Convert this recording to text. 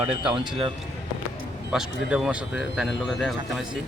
ওয়ার্ডের কাউন্সিলর ভাস্কর দেববর্মার সাথে তাইনের লগে দেখা করতে পাইছি।